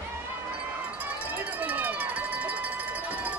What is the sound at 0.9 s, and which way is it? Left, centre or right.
Run, right.